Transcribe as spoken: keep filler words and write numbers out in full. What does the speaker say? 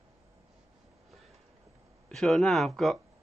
So now I've got